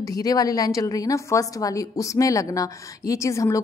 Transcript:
धीरे वाली लाइन चल रही है ना, फर्स्ट वाली, उसमें लगना, ये चीज़ हम लोग।